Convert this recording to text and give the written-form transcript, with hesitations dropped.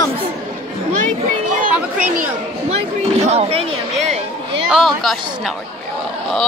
My cranium. I have a cranium. My cranium. Oh. Cranium, yeah. Yeah. Oh gosh, it's not working very well.